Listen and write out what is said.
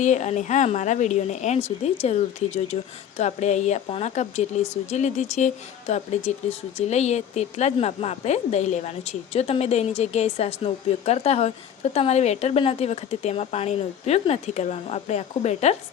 અને હા, મારા વિડીયોને એન્ડ સુધી જરૂરથી જોજો. તો આપણે અહીંયા પોણા કપ જેટલી સૂજી લીધી છે. તો આપણે જેટલી સૂજી લઈએ તેટલા જ માપમાં આપણે દહીં લેવાનું છે. જો તમે દહીંની જગ્યાએ છાશનો ઉપયોગ કરતા હોય તો તમારે બેટર બનાવતી વખતે તેમાં પાણીનો ઉપયોગ નથી કરવાનો. આપણે આખું બેટર